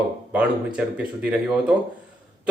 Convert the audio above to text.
92,000 રૂપિયા સુધી રહ્યો હતો.